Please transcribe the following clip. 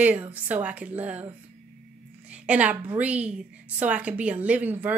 Live so I can love. And I breathe so I can be a living version.